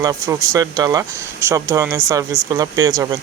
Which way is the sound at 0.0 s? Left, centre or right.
Centre.